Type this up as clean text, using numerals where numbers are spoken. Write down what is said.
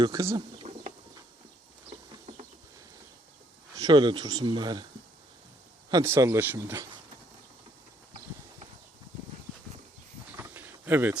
Kızım. Şöyle dursun bari. Hadi salla şimdi. Evet.